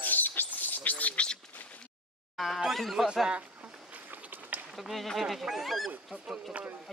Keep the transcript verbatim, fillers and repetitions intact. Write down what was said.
À, chữ phở xem.